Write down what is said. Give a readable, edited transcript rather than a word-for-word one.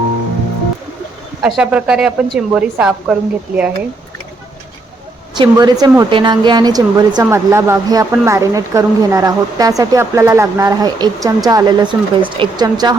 अशा प्रकारे आपण चिंबोरी साफ करून घेतली आहे. चिंबोरीचे मोठे नांगे आणि चिंबोरीचा मधला भाग हे आपण मॅरिनेट करून घेणार आहोत. त्यासाठी आपल्याला लागणार आहे 1 चमचा आले लसूण पेस्ट, 1 चमचा.